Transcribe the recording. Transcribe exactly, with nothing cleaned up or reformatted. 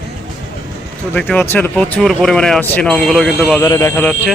তো দেখতে পাচ্ছেন প্রচুর পরিমাণে আশ্বিন আমগুলো কিন্তু বাজারে দেখা যাচ্ছে।